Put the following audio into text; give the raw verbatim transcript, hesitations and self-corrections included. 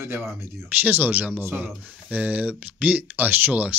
Devam ediyor. Bir şey soracağım baba. Soralım. Ee, bir aşçı olarak.